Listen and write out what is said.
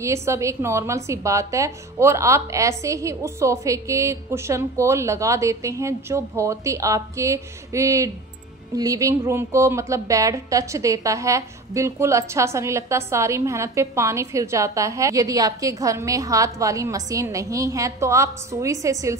ये सब एक नॉर्मल सी बात है। और आप ऐसे ही उस सोफे के कुशन को लगा देते हैं जो बहुत ही आपके लिविंग रूम को मतलब बैड टच देता है, बिल्कुल अच्छा सा नहीं लगता, सारी मेहनत पे पानी फिर जाता है। यदि आपके घर में हाथ वाली मशीन नहीं है तो आप सुई से सिल